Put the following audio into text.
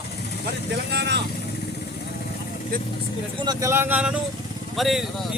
మరి తెలంగాణ తెచ్చుకున్న తెలంగాణను మరి.